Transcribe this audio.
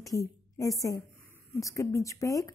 थी ऐसे, उसके बीच पे एक।